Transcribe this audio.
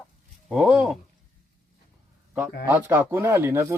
हो. आज काकू नाही आली ना तू?